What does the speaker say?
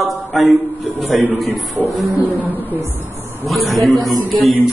And you, what are you looking for? What are you looking